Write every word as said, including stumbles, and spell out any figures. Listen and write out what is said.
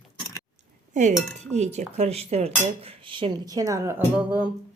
Evet, iyice karıştırdık. Şimdi kenara alalım.